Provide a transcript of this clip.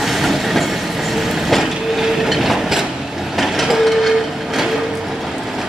(no speech)